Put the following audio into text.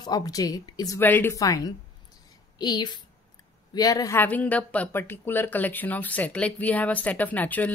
Object is well defined if we are having the particular collection of set, like we have a set of natural.